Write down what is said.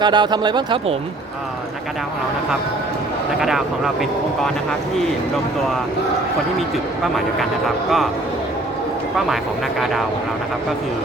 กาดาวทำอะไรบ้างครับผม นากาดาวของเรานะครับ นากาดาวของเราเป็นองค์กรนะครับที่รวมตัว คนที่มีจุดเป้าหมายเดียวกันนะครับ ก็ เป้าหมายของนากาดาวของเรานะครับ ก็คือ